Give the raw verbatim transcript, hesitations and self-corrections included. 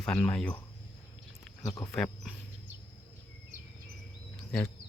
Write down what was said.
ฟันมาอยู่ แล้วก็แฟบ เดี๋ยว